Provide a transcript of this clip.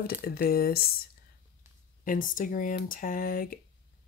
This Instagram tag.